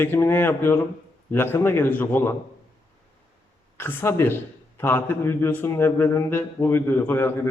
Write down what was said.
Çekimini yapıyorum. Yakında gelecek olan kısa bir tatil videosunun evvelinde bu videoyu koyarak.